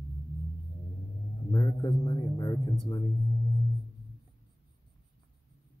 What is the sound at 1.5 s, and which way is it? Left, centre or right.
Speech, centre.